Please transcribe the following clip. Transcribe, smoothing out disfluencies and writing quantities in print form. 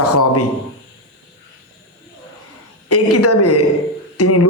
সাখাবি। এই কিতাবে তিনি।